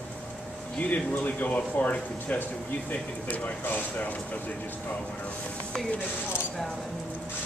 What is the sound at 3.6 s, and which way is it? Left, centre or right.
Speech, left.